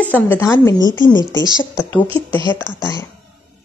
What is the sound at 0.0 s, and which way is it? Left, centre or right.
Speech, centre.